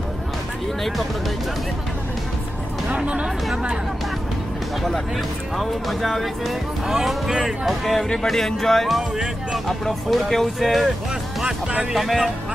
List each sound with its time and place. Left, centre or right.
5.6 s speech: centre
7.2 s speech: centre
7.6 s speech: centre
9.1 s speech: centre
9.7 s speech: centre
11.9 s speech: centre